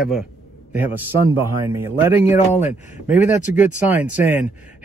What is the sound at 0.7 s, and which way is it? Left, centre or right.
Speech, centre.